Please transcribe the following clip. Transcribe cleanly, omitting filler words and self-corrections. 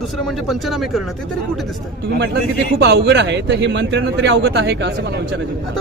दुसरं म्हणजे पंचनामे करणं, ते तरी कुठे दिसतंय? तुम्ही म्हटलं की ते खूप अवघड आहे, तर हे मंत्र्यांना तरी अवगत आहे का, असं मला विचारायचं होतं. आता.